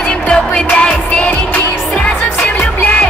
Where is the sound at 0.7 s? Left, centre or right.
Left.